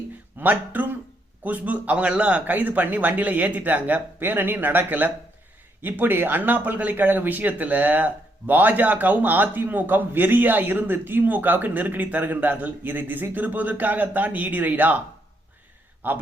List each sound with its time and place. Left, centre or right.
0.3 s speech: right
16.0 s speech: right